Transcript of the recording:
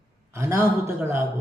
ಅನಾಹುತಗಳಾಗುವ.